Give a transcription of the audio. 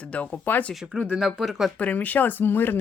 Деокупацію, щоб люди, наприклад, переміщались мирним.